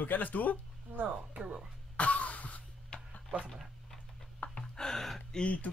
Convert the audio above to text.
¿Qué hablas tú? No, qué huevo. Pásamela. ¿Y tú?